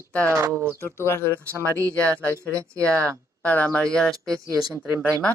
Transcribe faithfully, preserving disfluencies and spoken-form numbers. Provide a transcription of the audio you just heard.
O tortugas de orejas amarillas, la diferencia para la mayoría de las especies entre hembra y macho.